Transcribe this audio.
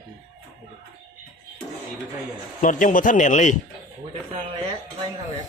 น็อตยังบ่ทันแน่นเลย โอ้จะสร้างแล้วสร้างแล้ว